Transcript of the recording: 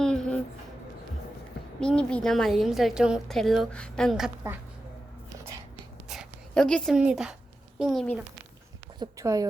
미니미남 알림 설정 호텔로 난 갔다. 자, 자, 여기 있습니다. 미니미남 구독, 좋아요.